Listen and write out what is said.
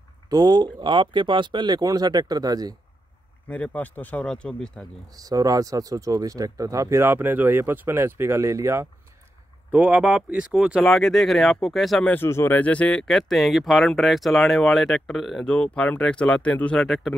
तो आपके पास पहले कौन सा ट्रैक्टर था जी? मेरे पास तो स्वराज 24 था जी। स्वराज 724 ट्रैक्टर था। फिर आपने जो है ये 55 HP का ले लिया। तो अब आप इसको चला के देख रहे हैं, आपको कैसा महसूस हो रहा है? जैसे कहते हैं कि फार्म ट्रैक चलाने वाले ट्रैक्टर, जो फार्म ट्रैक चलाते हैं दूसरा ट्रैक्टर।